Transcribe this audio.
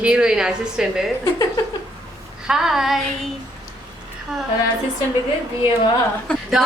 Heroine assistant. Hi. அசிஸ்டண்ட்டுக்கு பிஏவா?